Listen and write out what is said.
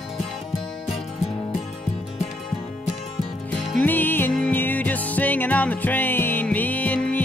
Me and you just singing on the train. Me and